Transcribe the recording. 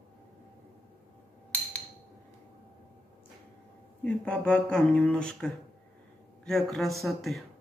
И по бокам немножко для красоты.